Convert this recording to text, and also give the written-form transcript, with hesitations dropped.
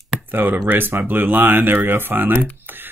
That would erase my blue line. There we go, finally.